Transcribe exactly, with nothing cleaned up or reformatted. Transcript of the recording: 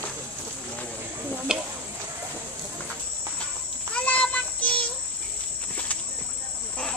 Hello, monkey.